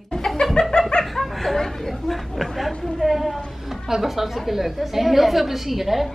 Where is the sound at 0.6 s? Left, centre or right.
Left.